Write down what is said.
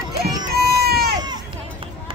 Defense!